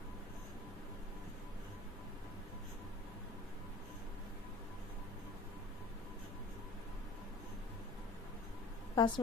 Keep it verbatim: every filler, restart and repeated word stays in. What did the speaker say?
পাঁচ।